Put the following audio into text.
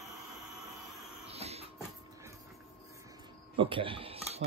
Okay.